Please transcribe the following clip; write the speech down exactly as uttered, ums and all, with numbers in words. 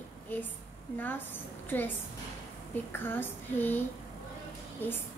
Is not stressed because he is.